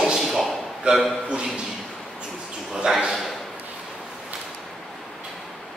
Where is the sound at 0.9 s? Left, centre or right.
Right.